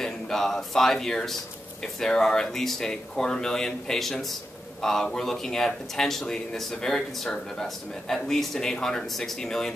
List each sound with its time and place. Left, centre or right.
0.0 s speech: centre